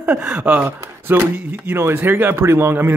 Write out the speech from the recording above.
So, you know, his hair got pretty long. I mean,